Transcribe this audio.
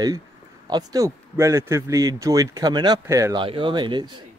I've still relatively enjoyed coming up here, like, you know what I mean? It's.